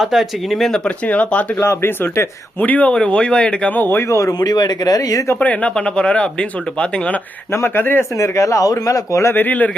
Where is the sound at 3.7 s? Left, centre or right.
Left.